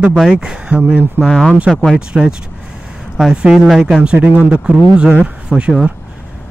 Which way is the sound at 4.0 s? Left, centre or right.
Centre.